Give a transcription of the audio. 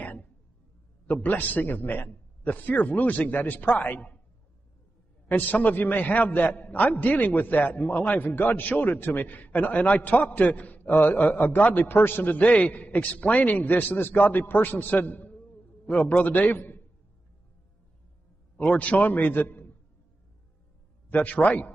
The blessing of men. The fear of losing that is pride. And some of you may have that. I'm dealing with that in my life, and God showed it to me. And I talked to a godly person today explaining this, and this godly person said, well, Brother Dave, the Lord showing me that that's right.